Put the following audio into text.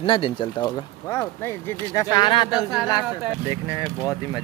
कितना दिन चलता होगा? वाह, उतना ही, जिस दिन दशहरा आता है उस दिन लास्ट होता है। देखने में बहुत ही मजा।